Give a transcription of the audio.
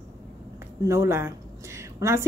No lie. When I see